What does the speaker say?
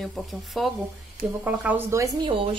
Um pouquinho o fogo, e eu vou colocar os dois miojos.